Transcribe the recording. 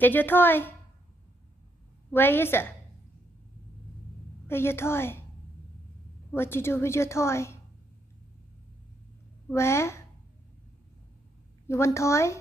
Get your toy. Where is it? Where your toy? What you do with your toy? Where? You want toy?